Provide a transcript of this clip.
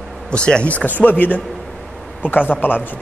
Você arrisca a sua vida por causa da palavra de Deus.